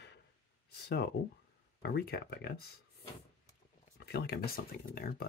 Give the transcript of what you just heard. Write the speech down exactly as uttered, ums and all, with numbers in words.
So, a recap, I guess. I feel like I missed something in there, but.